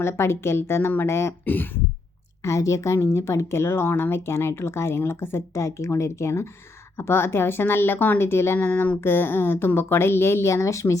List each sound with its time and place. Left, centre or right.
0.0 s a woman's voice: left
1.5 s speech: left
2.4 s a woman's voice: left
6.9 s a woman's voice: left
8.5 s speech: left
9.0 s a woman's voice: left